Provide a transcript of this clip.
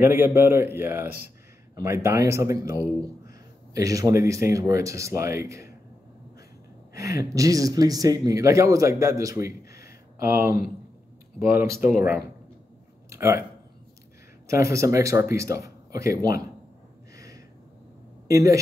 Gonna get better? Yes. Am I dying or something? No. It's just one of these things where it's just like, Jesus, please take me. Like I was like that this week. But I'm still around. All right. Time for some XRP stuff. Okay, one. In the